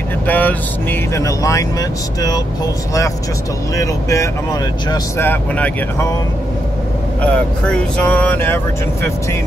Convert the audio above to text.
It does need an alignment still. It pulls left just a little bit. I'm going to adjust that when I get home. Cruise on, averaging 15